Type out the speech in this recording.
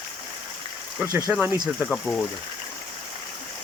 Короче, ще на місяць така погода.